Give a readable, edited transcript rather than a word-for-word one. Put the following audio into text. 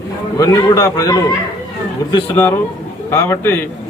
ఇవన్నీ కూడా ప్రజలు గుర్తిస్తున్నారు. కాబట్టి.